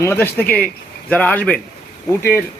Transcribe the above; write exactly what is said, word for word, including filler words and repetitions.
বাংলাদেশ থেকে যারা আসবেন, উটের।